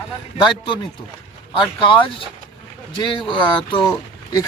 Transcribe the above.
দায়িত্ব নিত। আর কাজ যে তো।